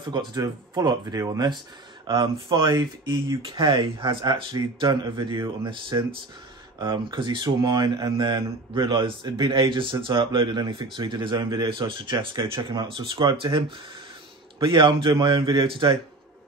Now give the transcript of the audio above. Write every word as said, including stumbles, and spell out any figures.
Forgot to do a follow-up video on this. Um, five E U K has actually done a video on this since, because um, he saw mine and then realised it'd been ages since I uploaded anything, so he did his own video. So I suggest go check him out and subscribe to him. But yeah, I'm doing my own video today.